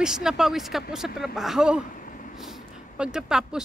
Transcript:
Pawis na pawis ka po sa trabaho. Pagkatapos